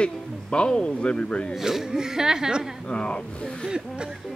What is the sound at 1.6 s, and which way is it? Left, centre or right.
Speech, centre.